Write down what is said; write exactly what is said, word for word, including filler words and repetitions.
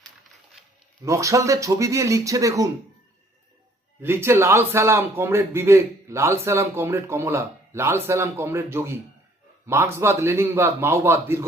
নকশালদের ছবি দিয়ে লিখছে, দেখুন, লিখছে লাল সালাম কমরেড বিবেক, লাল সালাম কমরেড কমলা, লাল সালাম কমরেড যোগী, মার্ক্সবাদ, লেনিনবাদ, মাওবাদ দীর্ঘ।